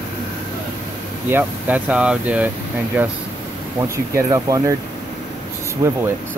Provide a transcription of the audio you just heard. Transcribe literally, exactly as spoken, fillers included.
Yep, that's how I would do it. And just, once you get it up under, swivel it.